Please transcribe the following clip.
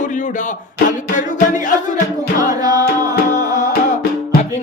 సూర్యుడా, అలుపెరుగని అసుర కుమారా.